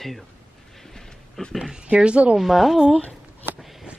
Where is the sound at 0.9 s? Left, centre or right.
Centre.